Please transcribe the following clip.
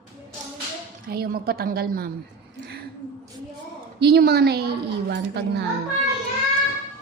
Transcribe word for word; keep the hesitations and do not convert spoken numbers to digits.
Ayaw magpatanggal, ma'am. Yun yung mga naiiwan pag na ano.